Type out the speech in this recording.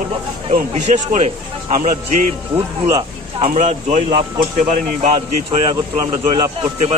এবং বিশেষ করে আমরা যে বুথগুলা আমরা জয় লাভ করতে পারিনি বা যে 6 আগরতলা আমরা জয় লাভ করতে পারি।